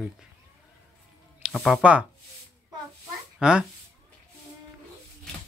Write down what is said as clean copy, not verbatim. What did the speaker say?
और पापा? हाँ।